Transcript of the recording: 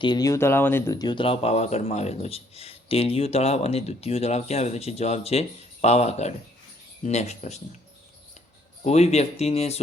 તેલિયું તળાવ અને દુધિયું તળાવ પાવાગઢમાં આવેલું છે. તેલિયું તળાવ અને દુધિયું તળાવ ક્યાં આવેલું છે? જવાબ છે પાવાગઢ. નેક્સ્ટ પ્રશ્ન, કોઈ વ્યક્તિને